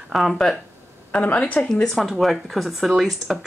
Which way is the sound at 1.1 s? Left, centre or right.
Left.